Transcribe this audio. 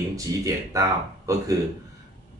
几点到 ก็คือ